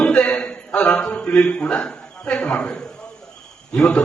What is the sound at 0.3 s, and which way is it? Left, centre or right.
A man's voice, centre.